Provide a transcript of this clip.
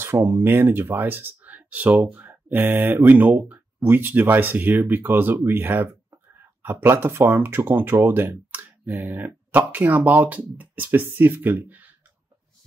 From many devices. So we know which device here because we have a platform to control them. Talking about specifically